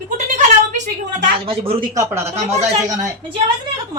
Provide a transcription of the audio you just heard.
कुठे निघाला हो पिशवी घेऊन आता? माझी माझी भरू दे कापड, आता कामावर जायचंय का नाही? म्हणजे जेवायचं नाही का तुम्हाला?